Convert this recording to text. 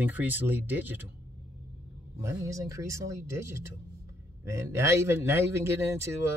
Increasingly digital. Money is increasingly digital. And not even getting into